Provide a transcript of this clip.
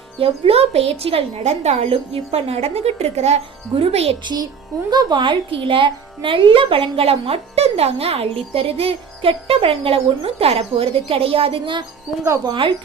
எவ்வளோ பெயர்ச்சிகள் நடந்தாலும் இப்ப நடந்துகிட்டு இருக்கிற குரு பெயர்ச்சி உங்க வாழ்க்கையில நல்ல பலன்களை மட்டும்தாங்க அள்ளித்தருது. கெட்ட பலன்களை ஒன்றும் தரப்போறது கிடையாதுங்க. உங்க வாழ்க்கை.